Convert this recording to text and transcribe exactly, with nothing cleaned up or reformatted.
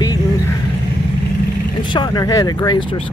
Beaten and shot in her head. It grazed her.